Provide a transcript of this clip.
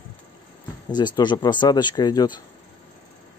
Здесь тоже просадочка идет.